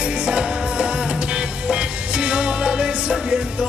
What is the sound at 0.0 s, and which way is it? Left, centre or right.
Music, right.